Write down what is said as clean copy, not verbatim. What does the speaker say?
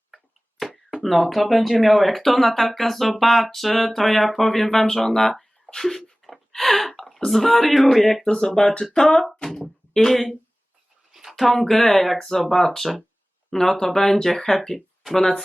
No to będzie miało, jak to Natalka zobaczy, to ja powiem wam, że ona zwariuje, jak to zobaczy to i tą grę jak zobaczy. No to będzie happy, bo na